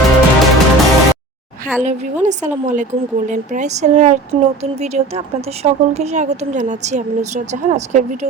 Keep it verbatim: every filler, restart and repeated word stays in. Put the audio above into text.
Hello everyone, আসসালামু আলাইকুম। Golden price চ্যানেলের আরেকটি নতুন ভিডিওতে আপনাদের সকলকে স্বাগতম জানাচ্ছি। আমি নুসরাত জাহান। আজকের ভিডিও।